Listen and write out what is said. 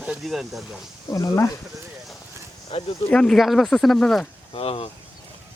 ওনার না? এখন কি ঘাস বাঁচতেছেন আপনারা? হ্যাঁ।